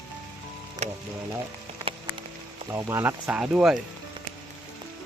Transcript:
ออกมาแล้ว เรามารักษาด้วย